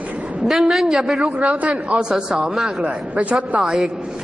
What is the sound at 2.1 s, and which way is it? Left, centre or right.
Speech, centre.